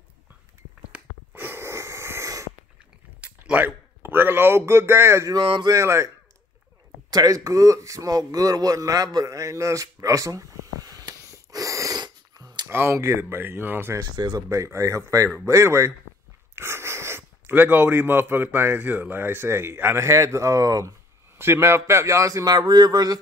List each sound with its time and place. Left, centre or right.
1.3 s wheeze: right
3.4 s a man's voice: right
7.1 s a man's voice: right
12.6 s a sound: right
12.9 s speech: right
13.2 s a man's voice: right
14.5 s a man's voice: right
16.5 s a sound: right
17.5 s a man's voice: right
21.4 s a man's voice: right